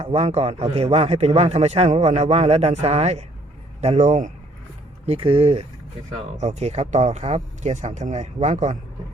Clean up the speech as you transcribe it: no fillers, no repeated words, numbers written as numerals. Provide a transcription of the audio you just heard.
ว่างก่อนโอเคว่างให้เป็นว่างธรรมชาติของก่อนนะว่างแล้วดันซ้าย ดันลง นี่คือ เกียร์สอง โอเคครับต่อครับเกียร์สามทำไง ว่างก่อน